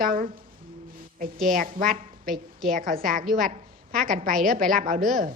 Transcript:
อง ไปแจกวัด ไปแจกข้าวสากอยู่วัด พากันไปเด้อ ไปรับเอาเด้อ